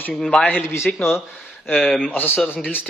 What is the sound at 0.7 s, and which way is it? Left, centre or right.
Speech, left.